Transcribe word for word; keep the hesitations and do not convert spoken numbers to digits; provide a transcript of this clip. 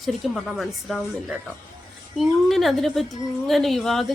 ശരിക്കും പറഞ്ഞാൽ മനസ്സിലാവുന്നില്ല കേട്ടോ. ഇങ്ങനെ അതിനെപ്പറ്റി ഇങ്ങനെ വിവാദം.